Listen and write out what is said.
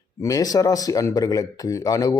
மேசராசி அன்பர்களுக்கு.